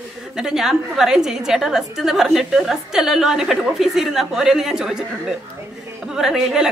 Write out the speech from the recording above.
എന്നിട്ട് ഞാൻ പറയും ചെയ്യും, ചേട്ടാ റെസ്റ്റ് എന്ന് പറഞ്ഞിട്ട് റെസ്റ്റ് അല്ലല്ലോ, അതിനെക്കാട്ടി ഓഫീസിൽ ഇരുന്നാൽ പോരെന്ന് ഞാൻ ചോദിച്ചിട്ടുണ്ട്. അപ്പോൾ പറയാം റെയിൽവേയിലാണ്.